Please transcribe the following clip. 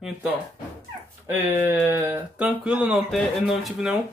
Então, tranquilo, não tive nenhum.